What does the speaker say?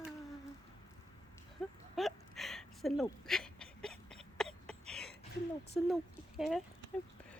สนุก สนุก สนุกแฮะ